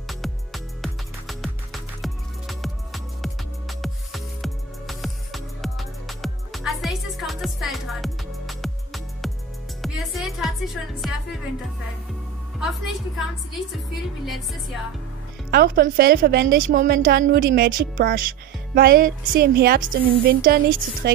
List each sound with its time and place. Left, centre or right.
0.1 s music: centre
14.2 s speech: centre
15.5 s a woman's voice: right